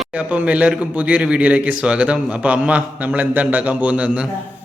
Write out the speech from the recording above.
അപ്പം എല്ലാവർക്കും പുതിയൊരു വീഡിയോയിലേക്ക് സ്വാഗതം. അപ്പം അമ്മ, നമ്മൾ എന്താ ഉണ്ടാക്കാൻ പോകുന്നതെന്ന്?